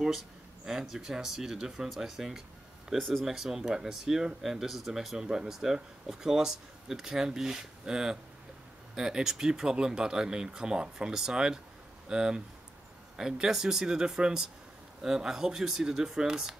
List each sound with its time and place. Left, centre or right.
0.7 s speech: centre
3.0 s speech: centre
3.3 s speech: centre
5.1 s speech: centre